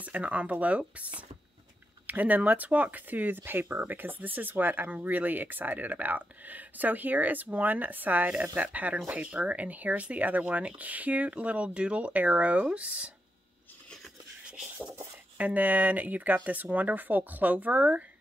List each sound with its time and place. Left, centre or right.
0.0 s speech: right
15.3 s speech: right